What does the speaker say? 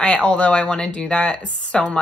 Although I want to do that so much.